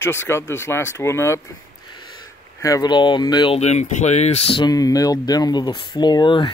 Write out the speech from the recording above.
Just got this last one up. Have it all nailed in place and nailed down to the floor.